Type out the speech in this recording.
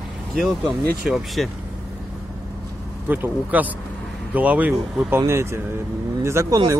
Делать вам нечего вообще. Какой-то указ головы выполняете. Незаконный.